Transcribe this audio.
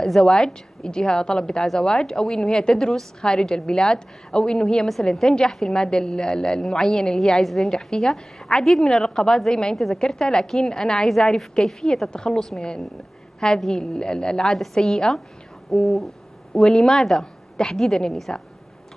زواج، يجيها طلب بتاع زواج، أو إنه هي تدرس خارج البلاد، أو إنه هي مثلا تنجح في المادة المعينة اللي هي عايزة تنجح فيها. عديد من الرقابات زي ما أنت ذكرتها، لكن أنا عايزة أعرف كيفية التخلص من هذه العادة السيئة ولماذا تحديدا النساء؟